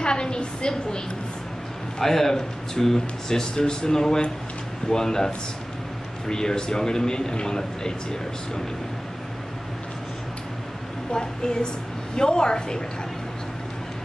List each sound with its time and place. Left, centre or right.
0.0 s a sound: left
2.0 s speech: centre
11.1 s speech: left